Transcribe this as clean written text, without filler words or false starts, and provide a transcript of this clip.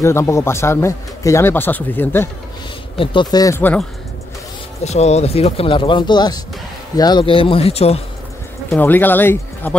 Quiero tampoco pasarme, que ya me he pasado suficiente. Entonces, bueno, eso, deciros que me las robaron todas. Ya lo que hemos hecho, que me obliga la ley a poner